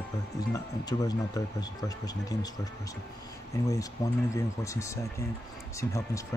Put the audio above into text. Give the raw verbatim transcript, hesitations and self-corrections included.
It's not Two Brothers is not third person, first person. The game is first person. Anyways, one minute video and fourteen second. See him helping his friend.